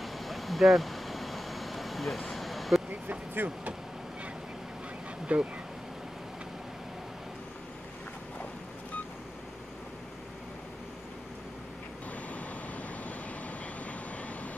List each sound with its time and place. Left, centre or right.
0.0 s vehicle: centre
3.4 s speech: right
5.2 s speech: right
12.3 s vehicle: left